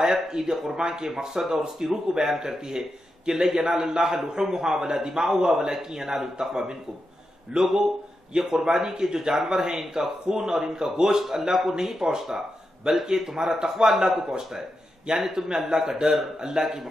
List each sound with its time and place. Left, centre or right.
0.0 s speech: centre